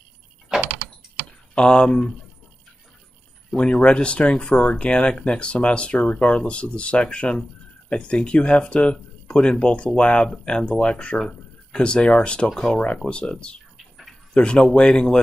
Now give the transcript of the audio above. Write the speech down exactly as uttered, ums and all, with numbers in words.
Um, when you're registering for organic next semester, regardless of the section, I think you have to put in both the lab and the lecture because they are still co-requisites. There's no waiting list.